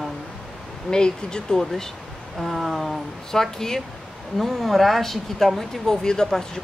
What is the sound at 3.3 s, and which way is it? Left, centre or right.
Speech, centre.